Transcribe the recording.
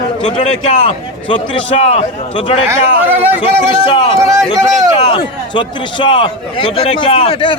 14 টাকা, 3600, 14 টাকা, 3600, 14 টাকা, 3600, 14 টাকা।